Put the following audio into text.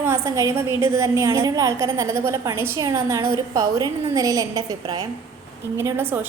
മാസം കഴിയുമ്പോൾ വീണ്ടും ഇത് തന്നെയാണ്. ഇങ്ങനെയുള്ള ആൾക്കാരെ നല്ലതുപോലെ പണിഷ് ചെയ്യണമെന്നാണ് ഒരു പൗരൻ എന്ന നിലയിൽ എന്റെ അഭിപ്രായം. ഇങ്ങനെയുള്ള സോഷ്യൽ.